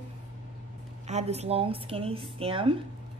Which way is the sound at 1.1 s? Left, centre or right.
Centre.